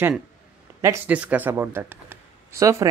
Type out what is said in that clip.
Let's discuss about that. So friends,